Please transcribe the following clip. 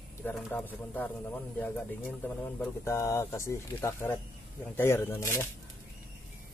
Kita rendam sebentar teman-teman, dia agak dingin teman-teman, baru kita kasih getah karet yang cair teman-teman ya.